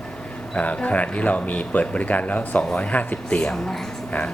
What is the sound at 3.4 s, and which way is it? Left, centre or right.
Speech, centre.